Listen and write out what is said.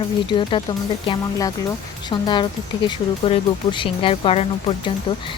ভিডিওটা তোমাদের কেমন লাগলো, সন্ধ্যা আরতি থেকে শুরু করে গোপুর সিঙ্গার করানো পর্যন্ত।